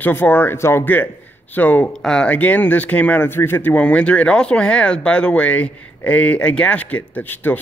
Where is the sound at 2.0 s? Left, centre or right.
Centre.